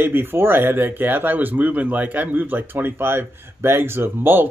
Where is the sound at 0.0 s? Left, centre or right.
Right.